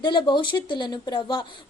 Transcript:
బిడ్డల భవిష్యత్తులను ప్రభా.